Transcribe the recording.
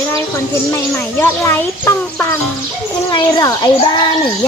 ได้คอนเทนต์ใหม่ๆ ยอดไลค์ปังๆ ยังไงเหรอไอด้าหนู